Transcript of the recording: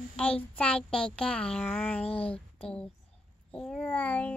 Excited.